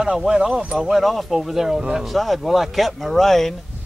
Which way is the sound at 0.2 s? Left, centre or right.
Centre.